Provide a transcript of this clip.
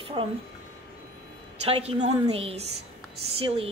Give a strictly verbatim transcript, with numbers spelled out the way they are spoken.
From taking on these silly